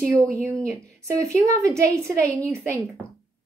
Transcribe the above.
To your union. So if you have a day today and you think,